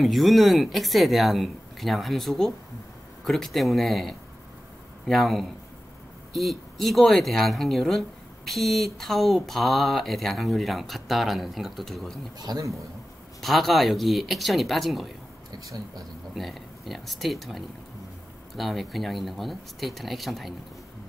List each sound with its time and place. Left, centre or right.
0.0 s speech: centre
12.4 s a man's voice: right
13.4 s speech: centre
15.5 s speech: right
16.3 s speech: centre